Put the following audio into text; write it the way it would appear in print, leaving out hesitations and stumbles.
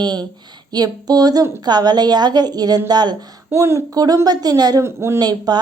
எப்போதும் கவலையாக இருந்தால் உன் குடும்பத்தினரும் உன்னை.